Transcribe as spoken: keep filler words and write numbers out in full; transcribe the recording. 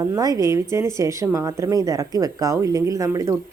നന്നായി വേവിച്ചതിന് ശേഷം മാത്രമേ ഇത് ഇറക്കി വെക്കാവൂ, ഇല്ലെങ്കിൽ നമ്മളിത്.